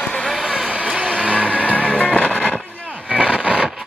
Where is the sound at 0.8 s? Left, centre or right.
Right.